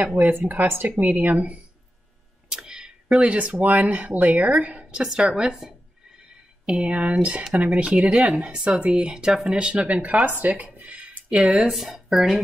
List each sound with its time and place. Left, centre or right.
0.0 s speech: right
2.5 s a sound: centre
3.2 s speech: right
4.9 s a sound: centre
6.9 s speech: right
11.7 s speech: centre